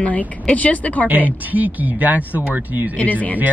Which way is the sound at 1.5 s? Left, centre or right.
Right.